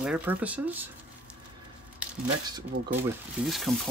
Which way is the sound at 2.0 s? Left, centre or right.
Centre.